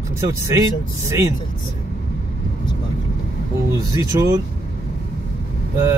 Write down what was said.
95 90. تبارك الله. والزيتون.